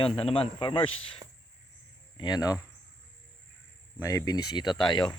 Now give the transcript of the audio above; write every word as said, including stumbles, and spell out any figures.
Ayun na naman, farmers. Ayan oh. May binisita tayo.